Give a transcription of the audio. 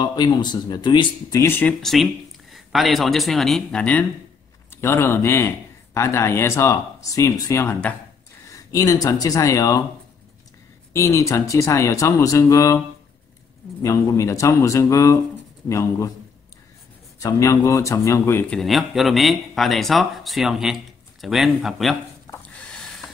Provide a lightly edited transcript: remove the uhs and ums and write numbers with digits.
의문문 씁니다. Do you swim? 바다에서 언제 수영하니? 나는 여름에 바다에서 swim, 수영한다. in은 전치사예요. in이 전치사예요. 전 무슨 구? 명구입니다. 전 무슨 구? 명구. 전명구, 전명구 이렇게 되네요. 여름에 바다에서 수영해. 자, when 봤고요.